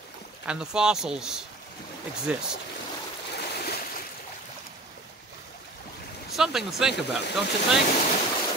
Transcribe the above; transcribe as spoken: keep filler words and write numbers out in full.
And the fossils exist. Something to think about, don't you think?